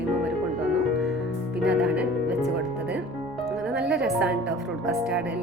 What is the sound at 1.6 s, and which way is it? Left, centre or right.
Music, centre.